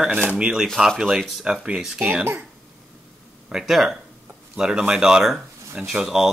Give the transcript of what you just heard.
And it immediately populates fbascan right there. Letter to my daughter, and shows all